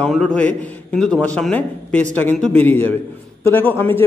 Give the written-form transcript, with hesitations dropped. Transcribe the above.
Download হয়ে কিন্তু তোমার সামনে পেজটা কিন্তু বেরিয়ে যাবে। তো দেখো, আমি যে